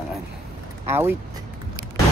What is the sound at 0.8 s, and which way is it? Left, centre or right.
Speech, centre.